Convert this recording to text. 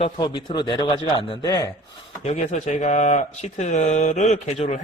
더 밑으로 내려가지가 않는데, 여기에서 제가 시트를 개조를